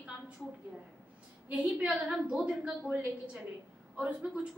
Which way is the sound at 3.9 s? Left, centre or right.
Centre.